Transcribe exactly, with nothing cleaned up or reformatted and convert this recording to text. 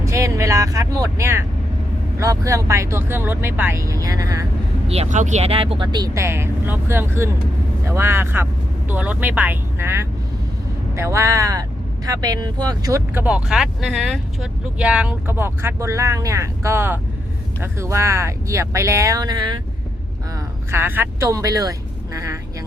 เช่น เวลาคลัตช์หมดเนี่ย รอบเครื่องไปตัวเครื่องรถไม่ไปอย่างเงี้ยนะคะ เหยียบเข้าเกียร์ได้ปกติแต่รอบเครื่องขึ้น แต่ว่าขับตัวรถไม่ไปนะ แต่ว่าถ้าเป็นพวกชุดกระบอกคลัตช์นะฮะชุดลูกยางกระบอกคลัตช์บนล่างเนี่ยก็ ก็คือว่าเหยียบไปแล้วนะฮะ เอ่อขาคลัตช์จมไปเลยนะคะอย่าง